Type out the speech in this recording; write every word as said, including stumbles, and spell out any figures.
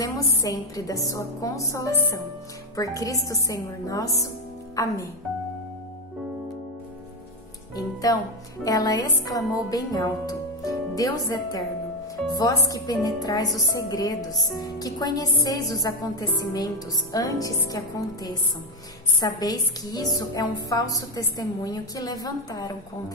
Gozemos sempre da sua consolação. Por Cristo Senhor nosso. Amém. Então ela exclamou bem alto: Deus eterno, vós que penetrais os segredos, que conheceis os acontecimentos antes que aconteçam, sabeis que isso é um falso testemunho que levantaram contra